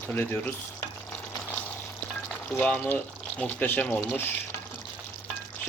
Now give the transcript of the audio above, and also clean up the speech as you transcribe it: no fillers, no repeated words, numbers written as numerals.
Kontrol ediyoruz. Kıvamı muhteşem olmuş.